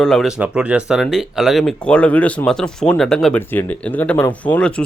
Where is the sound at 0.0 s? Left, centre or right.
Centre.